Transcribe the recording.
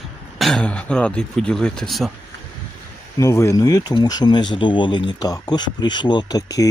Радий поділитися новиною, тому що ми задоволені також. Прийшло такий.